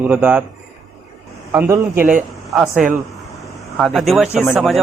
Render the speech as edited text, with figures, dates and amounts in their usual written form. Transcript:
विरोधात आंदोलन केले असेल, हा देखील कमेंटमध्ये. आदिवासी समाजा.